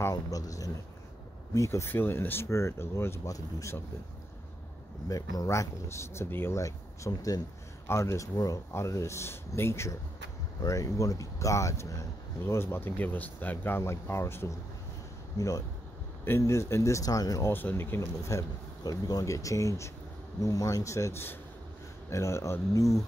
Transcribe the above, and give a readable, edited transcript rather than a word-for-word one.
Power, brothers, and we could feel it in the spirit. The Lord's about to do something miraculous to the elect, something out of this world, out of this nature. All right, we're going to be gods, man. The Lord's about to give us that godlike power soon, you know, in this time and also in the kingdom of heaven. But we're going to get change, new mindsets, and a new